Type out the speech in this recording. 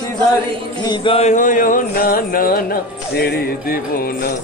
ধারি নিদয় হয় না না না, ছেড়ে দেব না।